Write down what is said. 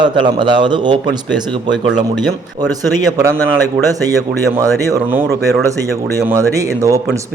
தளம், அதாவது ஓப்பன் ஸ்பேஸுக்கு போய்க்கொள்ள முடியும். ஒரு சிறிய பிறந்த நாளை கூட செய்யக்கூடிய மாதிரி, ஒரு 100 பேரோட செய்யக்கூடிய மாதிரி இந்த ஓப்பன்.